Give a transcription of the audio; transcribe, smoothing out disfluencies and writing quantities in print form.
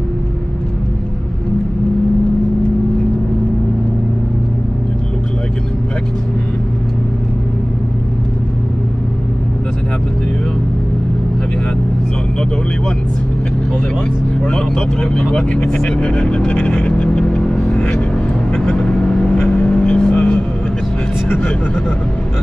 It looked like an impact. Does it happen to you? Have you had No, not only once. Only once? Or not only once. Oh, shit.